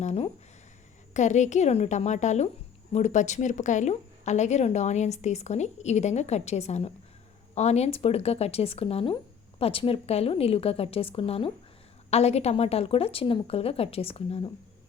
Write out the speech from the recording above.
కర్రీకి 2 టమాటాలు, 3 పచ్చిమిరపకాయలు, అలాగే 2 ఆనియన్స్ తీసుకొని ఈ విధంగా కట్ చేశాను. ఆనియన్స్ పొడుగ్గా కట్ చేసుకున్నాను, పచ్చిమిరపకాయలు నిలువుగా కట్ చేసుకున్నాను, అలాగే టమాటాలు కూడా చిన్న ముక్కలుగా కట్ చేసుకున్నాను.